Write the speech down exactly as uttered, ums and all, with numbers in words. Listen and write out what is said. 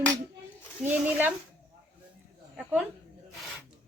নিয়ে নিলাম। এখন।